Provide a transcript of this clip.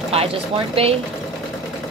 I just won't be.